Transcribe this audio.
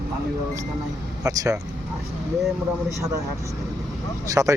পানির ব্যবস্থা নাই। আচ্ছা। আসলে মোটামুটি 27-28 তারিখে। 27।